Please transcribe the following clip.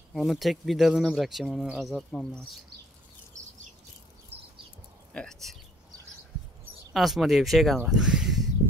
Onu tek bir dalını bırakacağım. Onu azaltmam lazım. Evet. Asma diye bir şey kalmadı.